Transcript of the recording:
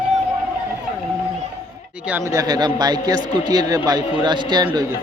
এদিকে আমি দেখাইলাম বাইকে স্কুটির ভাই পুরা স্ট্যান্ড হয়ে গেছে।